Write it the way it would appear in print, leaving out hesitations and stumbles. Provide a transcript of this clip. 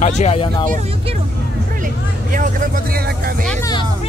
Ah, sí, allá en agua. Yo quiero. Viejo, que me pondría en la cabeza.